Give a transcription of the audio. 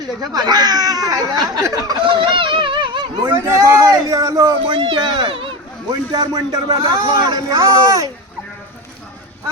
মনটা খহাড়ে লিয়ে গেল, মনটা মনটার বেটা খহাড়ে লিয়ে গেল।